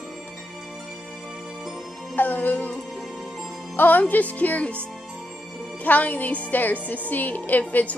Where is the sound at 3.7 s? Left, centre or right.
Left.